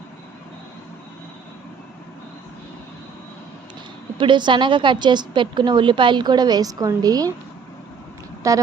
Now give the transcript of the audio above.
ఇప్పుడు సన్నగా కట్ చేసి పెట్టుకున్న ఉల్లిపాయలు కూడా వేసుకోండి.